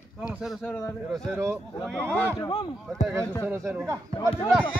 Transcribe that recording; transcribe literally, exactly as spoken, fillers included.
Vamos, cero cero, dale. cero cero. Vamos. Saca Jesús, cero cero.